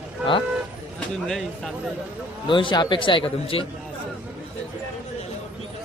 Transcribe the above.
हा? अजून नाही चाललंय. 200 अपेक्षा आहे का तुमची?